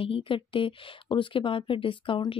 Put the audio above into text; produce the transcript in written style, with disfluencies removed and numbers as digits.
नहीं करते और उसके बाद फिर डिस्काउंट।